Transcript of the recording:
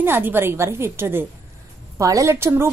அதிபரை வரவேற்றது. பல லட்சம் ரூபாய்.